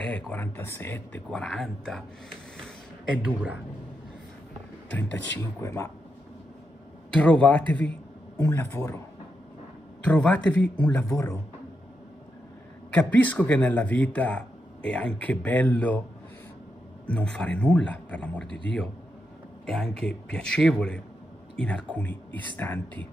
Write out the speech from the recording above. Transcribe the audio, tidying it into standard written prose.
47, 40, è dura, 35, ma trovatevi un lavoro. Trovatevi un lavoro. Capisco che nella vita è anche bello non fare nulla, per l'amor di Dio, è anche piacevole in alcuni istanti.